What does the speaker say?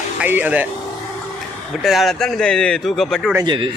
கை அதை விட்டதால தான் இந்த இது தூக்கப்பட்டு உடைஞ்சது.